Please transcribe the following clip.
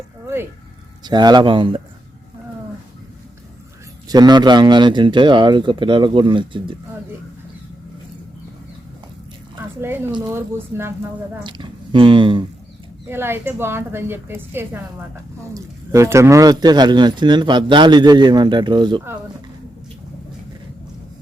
ఓయ్. చాలా బాగుంది. చిన్నోటి రాగానే తింటే ఆడికి పిల్లలకు కూడా నచ్చింది. అది అసలే నువ్వు నోరు పూసింది అంటున్నావు కదా, ఇలా అయితే బాగుంటుందని చెప్పేసి చేశాను అనమాట. చిన్నోడు వస్తే వాడికి నచ్చిందని పద్దాలు ఇదే చేయమంటాడు రోజు. అవును.